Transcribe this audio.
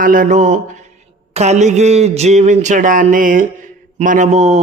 కలిగి జీవించడాన్ని మనము.